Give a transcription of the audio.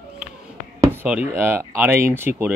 Sorry 2.5 ইঞ্চি করে।